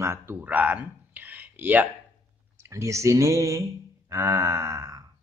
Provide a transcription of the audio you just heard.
Pengaturan. Ya, di sini. Nah,